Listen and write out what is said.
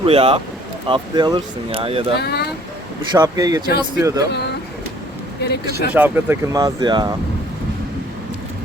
Bu ya. Haftaya alırsın ya ya da Ha, bu şapkayı geçen yaz bitti istiyordum. ha. Gerek yok artık. Kışın şapka takılmaz ya.